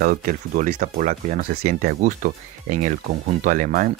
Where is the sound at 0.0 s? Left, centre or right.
Right.